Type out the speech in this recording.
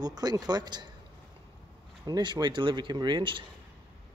Click and collect. A nationwide delivery can be arranged.